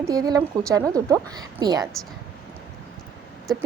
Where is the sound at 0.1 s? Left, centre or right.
Centre.